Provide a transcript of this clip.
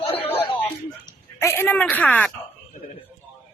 ไอ้นั่นมันขาด